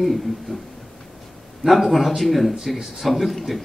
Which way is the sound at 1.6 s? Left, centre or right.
Centre.